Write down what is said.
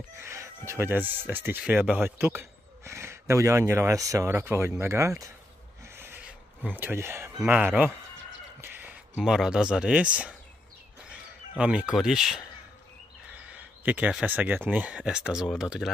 Úgyhogy ezt így félbehagytuk. De ugye annyira össze van rakva, hogy megállt. Úgyhogy mára marad az a rész, amikor is ki kell feszegetni ezt az oldalt. Ugye.